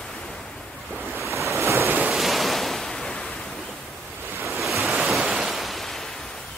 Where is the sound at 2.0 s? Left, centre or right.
Centre.